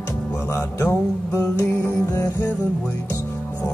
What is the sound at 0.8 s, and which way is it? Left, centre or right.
Music, left.